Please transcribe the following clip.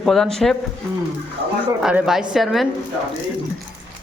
প্রধান শেফ আর vice chairman.